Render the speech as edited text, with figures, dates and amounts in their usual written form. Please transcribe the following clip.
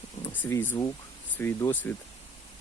Свій звук, свій досвід.